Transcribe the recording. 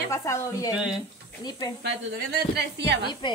Pasado bien. Lipe. Para tu novia no te decía, Lipe.